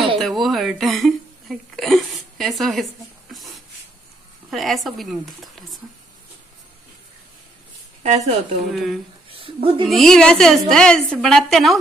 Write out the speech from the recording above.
होता है वो हर्ट है, ऐसा ऐसा, पर ऐसा भी नहीं होता, थोड़ा सा ऐसा होता है वो तो। नहीं वैसे हंसता है, बनाते हैं ना।